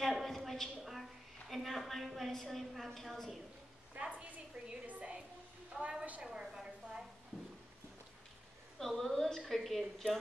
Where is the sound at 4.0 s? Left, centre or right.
Right.